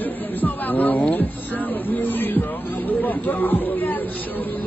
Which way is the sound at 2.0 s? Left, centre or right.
Left.